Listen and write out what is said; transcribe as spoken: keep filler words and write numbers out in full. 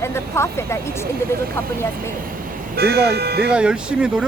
And the profit that each individual company has made. 내가 내가 열심히 노력.